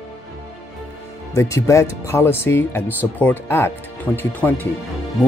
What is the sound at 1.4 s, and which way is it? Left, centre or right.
Speech, left.